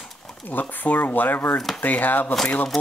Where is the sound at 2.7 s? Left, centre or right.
Centre.